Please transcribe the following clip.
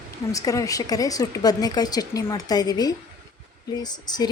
ನಮಸ್ಕಾರ ವೀಕ್ಷಕರೇ, ಸುಟ್ಟು ಬದನೆಕಾಯಿ ಚಟ್ನಿ ಮಾಡ್ತಾಯಿದ್ದೀವಿ. ಪ್ಲೀಸ್ ಸಿರಿ.